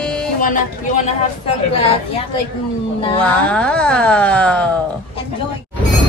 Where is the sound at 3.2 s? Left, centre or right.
Centre.